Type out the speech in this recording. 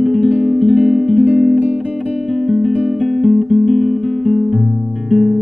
(no speech)